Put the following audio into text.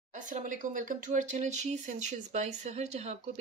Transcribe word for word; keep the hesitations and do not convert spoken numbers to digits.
अस्सलाम वालेकुम, welcome to our channel She Essentials by Sahar, जहां आपको।